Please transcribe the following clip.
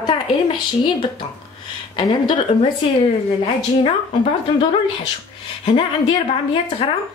فطائر محشيين بال thon. أنا ندير نواسي العجينة ومن بعد ندورو الحشو. هنا عندي 400 غرام.